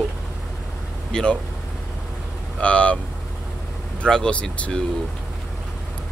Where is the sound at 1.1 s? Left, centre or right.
Centre.